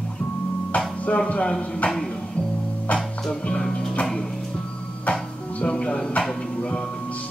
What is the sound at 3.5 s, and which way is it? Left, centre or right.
Music, left.